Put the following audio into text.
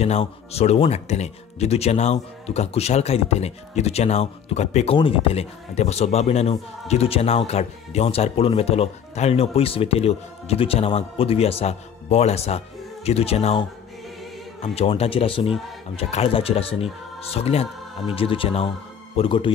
नांव सोडोवन हाडटलें, जेजूचें नांव तुका खुशालकाय दितलें, जेजूचें नांव तुका पेकोवणी दितलें. आनी ते पासत बाबीणानो जेजूचें नांव काड, देंवचार पळोवन वेतलो, ताळण्यो पयस वेतल्यो. जेजूच्या नांवाक पदवी आसा, बळ आसा. जेजूचें नांव आमच्या ओंठाचेर आसुनी, आमच्या काळजाचेर आसुनी, सगल्यांत आमी जेजूचें नांव परगटुया.